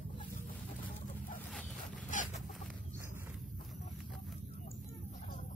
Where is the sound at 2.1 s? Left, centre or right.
Left.